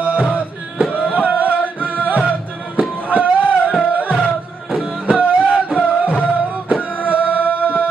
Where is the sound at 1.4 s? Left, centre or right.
Right.